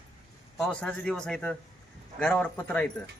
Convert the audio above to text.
पावसाचे दिवस आहेत, घरावर पत्र आहेत.